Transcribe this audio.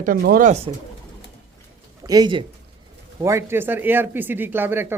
একটা নর আছে, এই যে হোয়াইট ট্রেসার ARPCD ক্লাবের একটা।